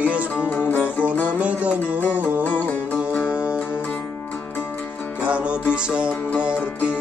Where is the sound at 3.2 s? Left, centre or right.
Centre.